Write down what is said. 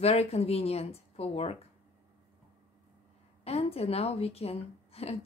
Very convenient for work. And now we can